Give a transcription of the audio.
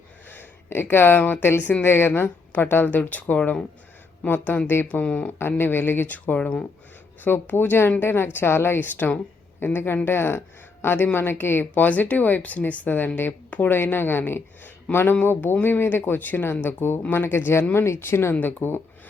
ఇక తెలిసిందే కదా, పటాలు తుడుచుకోవడం, మొత్తం దీపము అన్నీ వెలిగించుకోవడము. సో పూజ అంటే నాకు చాలా ఇష్టం. ఎందుకంటే అది మనకి పాజిటివ్ వైబ్స్ని ఇస్తుందండి. ఎప్పుడైనా కానీ మనము భూమి మీదకి వచ్చినందుకు, మనకి జన్మని ఇచ్చినందుకు.